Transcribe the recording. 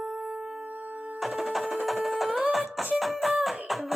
వచ్చిందో.